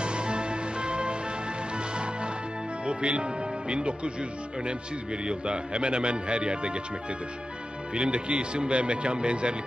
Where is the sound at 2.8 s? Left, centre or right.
Right.